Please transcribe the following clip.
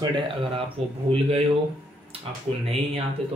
है, अगर आप वो भूल गए हो, आपको नहीं याद है तो।